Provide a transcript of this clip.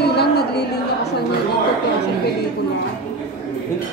Lang naglilinya ko sa niya dito klaseng pelikula.